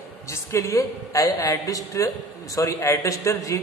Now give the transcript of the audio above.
जिसके लिए एडिस्टर।